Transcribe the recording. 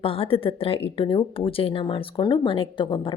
ಪಾದದ ಹತ್ರ ಇಟ್ಟು ನೀವು ಪೂಜೆಯನ್ನು ಮಾಡಿಸ್ಕೊಂಡು ಮನೆಗೆ ತೊಗೊಂಬರ್ಬೇಕು.